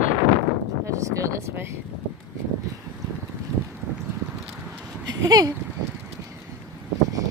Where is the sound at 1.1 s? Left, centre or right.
Right.